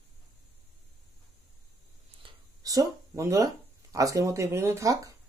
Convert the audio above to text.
So বন্ধুরা, আজকের মতো এই পর্যন্ত থাক।